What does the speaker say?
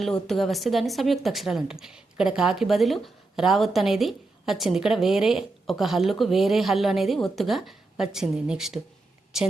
ఒత్తుగా వస్తే దాన్ని సంయుక్త అక్షరాలు అంటారు. ఇక్కడ కాకి బదులు రావత్తు అనేది వచ్చింది. ఇక్కడ వేరే ఒక హల్లుకు వేరే హల్లు అనేది ఒత్తుగా వచ్చింది. నెక్స్ట్.